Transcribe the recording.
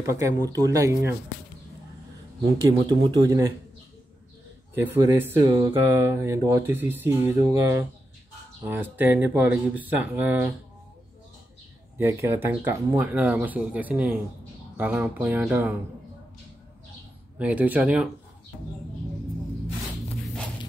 Pakai motor lain yang mungkin motor-motor je ni, Cafe Racer ke, yang 200cc tu ke, stand dia pun lagi besar ke. Dia kira tangkap muat lah masuk kat sini barang apa yang ada. Mari kita ucap tengok.